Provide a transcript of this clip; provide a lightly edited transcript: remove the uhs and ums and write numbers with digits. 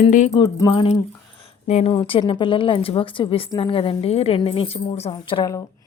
అండి, good morning. నేను చిన్నపిల్లల లంచ్ బాక్స్ చూపిస్తున్నాను కదండి. 2 నుంచి 3 సంవత్సరాలు.